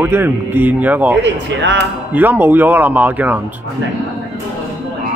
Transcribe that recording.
啲唔見嘅一個。幾年前啦。而家冇咗㗎啦嘛，劍南。肯定肯定。